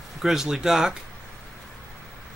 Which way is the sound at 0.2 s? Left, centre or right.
Centre.